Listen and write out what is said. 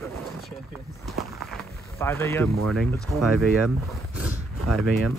5 a.m. Good morning. 5 a.m. 5 a.m.